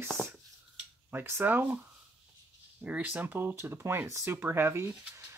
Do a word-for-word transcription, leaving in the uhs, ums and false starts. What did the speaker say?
Like so. Very simple, to the point. It's super heavy.